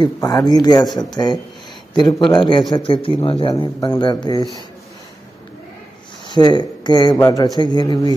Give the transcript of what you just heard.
पहाड़ी रियासत है। त्रिपुरा रियासत के तीनों जानिब बांग्लादेश से के बॉर्डर से घिरी हुई।